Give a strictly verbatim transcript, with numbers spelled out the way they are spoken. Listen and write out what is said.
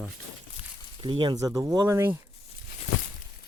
Клієнт задоволений.